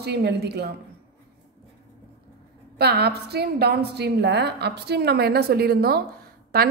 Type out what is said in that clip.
Stream எழுதிக்கலாம். இப்போ upstream down ஸ்ட்ரீமில் upstream நம்ம என்ன சொல்லியிருந்தோம்?